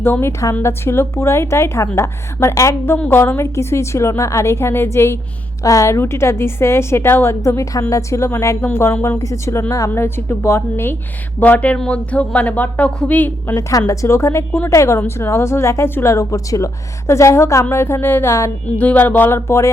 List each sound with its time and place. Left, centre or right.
0.0 s a woman's voice: left
5.6 s a woman's voice: left
5.9 s a woman's voice: left
11.3 s music: left
11.8 s a woman's voice: centre
13.6 s a woman's voice: left
18.8 s music: left
19.5 s a woman's voice: left